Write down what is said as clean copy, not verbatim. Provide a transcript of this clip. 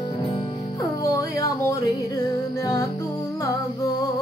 Voy a morirme a tu lado.